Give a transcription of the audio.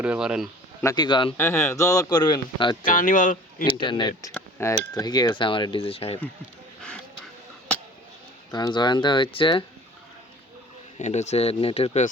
পারেন নাকি গান? হ্যাঁ হ্যাঁ, যোগাযোগ করবেন। আচ্ছা। কার্নিভাল। ইন্টারনেট। হ্যাঁ, তো শিখে গেছে আমার ডিজে সাহেব। তখন জয়েন দেওয়া হচ্ছে, এটা হচ্ছে নেটের।